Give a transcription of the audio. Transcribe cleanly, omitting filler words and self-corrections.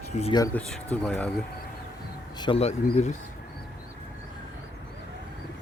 Rüzgar da çıktı bayağı bir. İnşallah indiririz.